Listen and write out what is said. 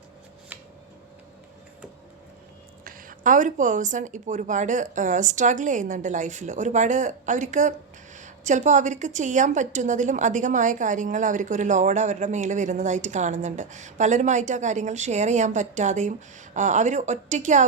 ആ ഒരു പേഴ്സൺ ഇപ്പോൾ ഒരുപാട് സ്ട്രഗിൾ ചെയ്യുന്നുണ്ട് ലൈഫിൽ. ഒരുപാട് അവർക്ക് ചിലപ്പോൾ അവർക്ക് ചെയ്യാൻ പറ്റുന്നതിലും അധികമായ കാര്യങ്ങൾ അവർക്കൊരു ലോഡ് അവരുടെ മേലെ വരുന്നതായിട്ട് കാണുന്നുണ്ട്. പലരുമായിട്ട് ആ കാര്യങ്ങൾ ഷെയർ ചെയ്യാൻ പറ്റാതെയും അവർ ഒറ്റയ്ക്ക്.